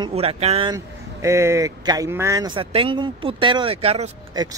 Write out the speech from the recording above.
Huracán, Caimán, o sea, tengo un putero de carros.